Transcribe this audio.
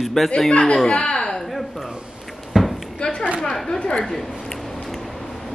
Best thing in the world. Go charge it.